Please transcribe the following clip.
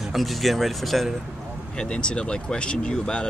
I'm just getting ready for Saturday. Had the NCAA questioned you about it?